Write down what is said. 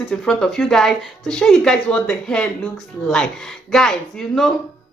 In front of you guys to show you guys what the hair looks like. Guys, you know,